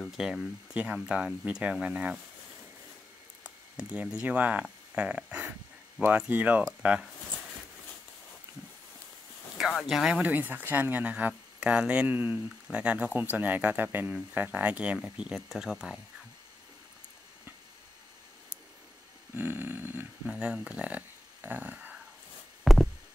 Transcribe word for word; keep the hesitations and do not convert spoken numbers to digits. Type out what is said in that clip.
เกมที่ทำตอน midterm กันนะครับ เป็นเกมที่ชื่อว่า เอ่อ Boss Hero นะ ก็อย่างแรกมาดู instruction กันนะครับ การเล่นและการควบคุมส่วนใหญ่ก็จะเป็นคล้ายๆเกม เอฟ พี เอส ทั่วๆไปครับ อืม มาเริ่มกันเลย